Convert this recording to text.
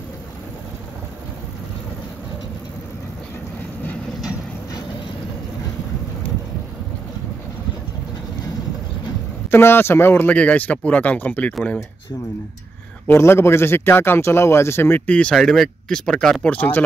कितना समय और लगेगा इसका पूरा काम कंप्लीट होने में? 6 महीने। और लगभग जैसे क्या काम चला हुआ है, जैसे मिट्टी साइड में किस प्रकार पोर्शन चला?